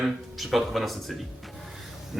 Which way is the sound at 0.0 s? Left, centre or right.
Centre.